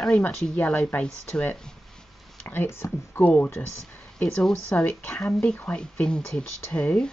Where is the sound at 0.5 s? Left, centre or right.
Left.